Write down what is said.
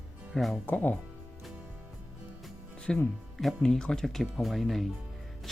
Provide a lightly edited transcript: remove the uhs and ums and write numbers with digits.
เราก็ออก ซึ่งแอปนี้ก็จะเก็บเอาไว้ใน